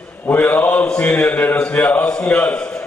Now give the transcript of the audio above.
We are all senior leaders. They are asking us.